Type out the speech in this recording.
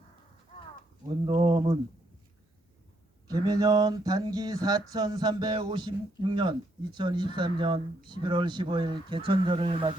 운도문 계묘년 단기 4356년 2023년 11월 15일 개천절을 맞이.